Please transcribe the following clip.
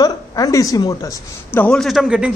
And DC motors. The whole system getting